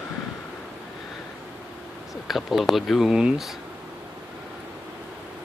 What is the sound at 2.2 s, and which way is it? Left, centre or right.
Speech, centre.